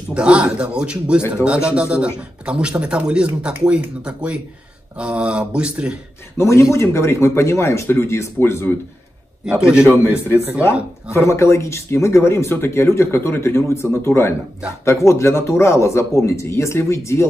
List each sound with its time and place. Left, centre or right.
0.1 s a man's voice: centre
6.3 s speech: left
9.8 s speech: left